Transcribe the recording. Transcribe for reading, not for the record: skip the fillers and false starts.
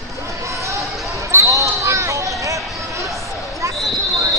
Ball, big ball.